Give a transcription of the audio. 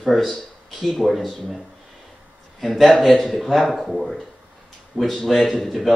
First keyboard instrument. And that led to the clavichord, which led to the development.